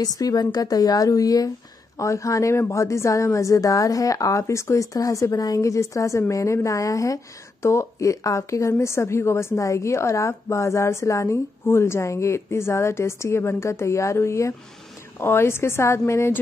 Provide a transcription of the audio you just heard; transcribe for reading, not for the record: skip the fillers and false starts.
Crispy बनकर तैयार हुई है और खाने में बहुत ही ज़्यादा मज़ेदार है। आप इसको इस तरह से बनाएंगे जिस तरह से मैंने बनाया है तो ये आपके घर में सभी को पसंद आएगी और आप बाज़ार से लानी भूल जाएंगे। इतनी ज़्यादा टेस्टी ये बनकर तैयार हुई है। और इसके साथ मैंने जो